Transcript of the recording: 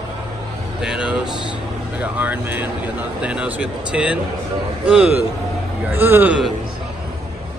Thanos. I got Iron Man. We got another Thanos. We got the 10. Ugh. Ugh.